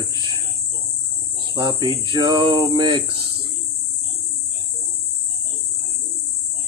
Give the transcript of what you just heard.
Sloppy Joe mix.